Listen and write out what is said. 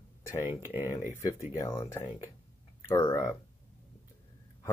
tank and a 50-gallon tank, or